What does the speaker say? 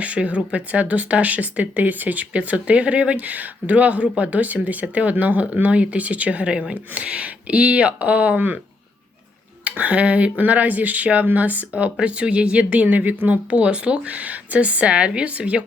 Першої групи це до 106 тисяч 500 гривень, друга група до 71 тисячі гривень. І наразі ще в нас працює єдине вікно послуг, це сервіс, в якому